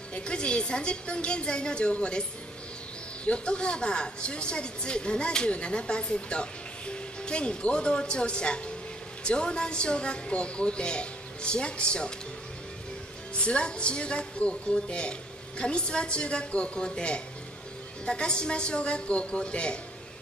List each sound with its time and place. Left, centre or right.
0.1 s a woman's voice: centre
3.3 s a woman's voice: centre
13.3 s a woman's voice: centre